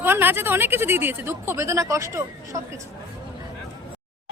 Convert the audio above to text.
ভগবান নাচে তো অনেক কিছু দিয়ে দিয়েছে, দুঃখ, বেদনা, কষ্ট, সব কিছু।